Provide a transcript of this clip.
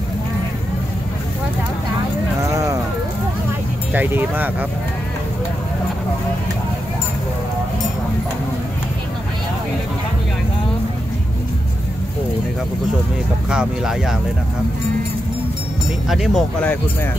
ใจดีมากครับ โอ้นี่ครับคุณผู้ชมนี่กับข้าวมีหลายอย่างเลยนะครับ นี่อันนี้หมกอะไรคุณแม่?